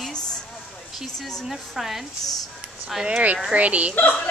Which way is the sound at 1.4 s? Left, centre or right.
Centre.